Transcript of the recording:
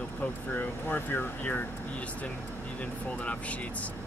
You'll poke through, or if you didn't fold enough sheets.